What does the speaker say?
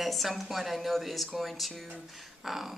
At some point, I know that it's going to